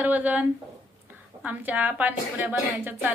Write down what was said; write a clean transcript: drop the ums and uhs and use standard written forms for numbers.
सर्वजण आमच्या पाणीपुऱ्या बनवायच्या चालू.